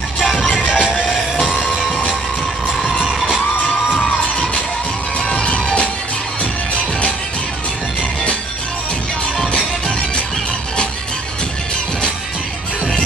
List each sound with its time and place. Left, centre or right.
0.6 s music: left
0.8 s music: centre
3.0 s children shouting: centre
5.3 s music: left
9.5 s music: centre